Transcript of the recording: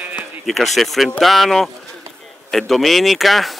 Di Castelfrentano, è domenica.